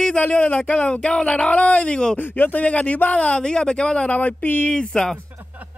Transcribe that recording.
Salió de la casa, ¿qué vamos a grabar hoy? Digo, yo estoy bien animada, dígame qué van a grabar, pizza.